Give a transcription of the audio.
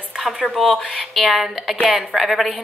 Comfortable. And again, for everybody who